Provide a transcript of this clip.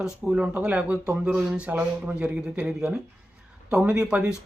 School ఉంటుందో లేకపోతే 9 రోజు నుంచి సెలవు ఇవ్వడం జరిగిందో తెలియదు. కానీ 9, 10.